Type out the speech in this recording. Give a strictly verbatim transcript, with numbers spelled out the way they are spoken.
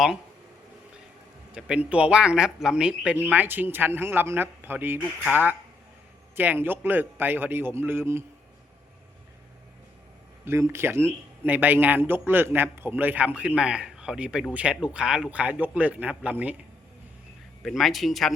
อง จะเป็นตัวว่างนะครับลำนี้เป็นไม้ชิงชันทั้งลำนะครับ พอดีลูกค้า แจ้งยกเลิกไปพอดีผมลืม ลืมเขียนในใบงานยกเลิกนะครับ ผมเลยทำขึ้นมา พอดีไปดูแชทลูกค้าลูกค้ายกเลิกนะครับลำนี้ เป็นไม้ชิงชัน